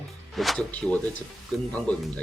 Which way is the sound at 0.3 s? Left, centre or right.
Centre.